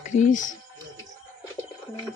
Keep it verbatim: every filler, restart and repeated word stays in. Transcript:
Chris.